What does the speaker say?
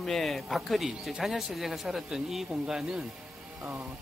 밥거리, 즉 자녀 세대가 살았던 이 공간은